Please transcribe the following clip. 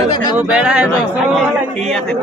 ও বেড়া। ঠিক আছে।